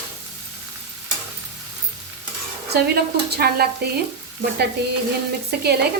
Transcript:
चवीला खूप छान लागते ही. बटाटे घेऊन मिक्स केलं आहे.